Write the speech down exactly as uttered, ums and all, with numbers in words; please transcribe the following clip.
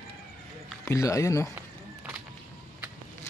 Pila, ayan oh.